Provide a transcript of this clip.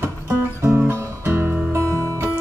(no speech)